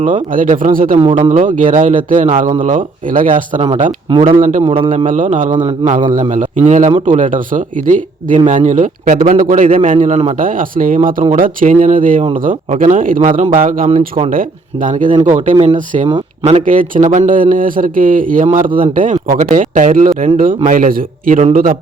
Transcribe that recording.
అదే డిఫరెన్స్ అయితే 300, gear oil అయితే 400 ఇలాగే వేస్తారనమాట. 300 అంటే 300 ml, 400 అంటే 400 ml. Engine oil ఏమో 2 లీటర్స్. ఇది దీని మాన్యువల్. పెద్ద బండి కూడా ఇదే మాన్యువల్ అనమాట. అసలు ఏ మాత్రం కూడా చేంజ్ అనేది ఏమి ఉండదు. ఓకేనా? ఇది మాత్రం బాగా గమనించుకోండి. దానికి దీనికి ఒకటే మెయింటెనెన్స్ సేమ్. మనకి చిన్న బండి అనేసరికి ఏం మారుతుంది అంటే ఒకటే టైర్లు, రెండు మైలేజ్, ఈ రెండు తప్ప.